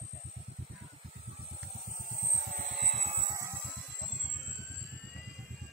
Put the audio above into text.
(no speech)